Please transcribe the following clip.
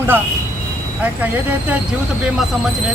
ఆ యొక్క ఏదైతే జీవిత బీమా సంబంధించిన.